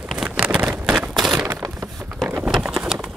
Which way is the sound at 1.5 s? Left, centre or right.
Right.